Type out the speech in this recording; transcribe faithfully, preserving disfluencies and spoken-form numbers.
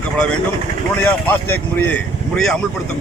வேண்டும். உடனடியாக ஃபாஸ்டேக் முறையை முறையை அமல்படுத்த.